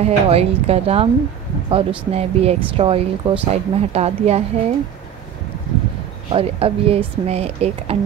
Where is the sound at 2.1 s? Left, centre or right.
Right.